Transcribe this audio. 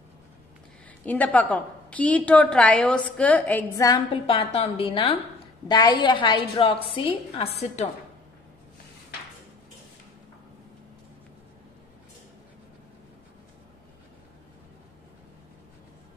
இந்த பக்கம் keto ட்ரையோஸ்க்கு example பார்த்தோம் அப்படின்னா டைஹைட்ராக்சி அசிட்டோன்.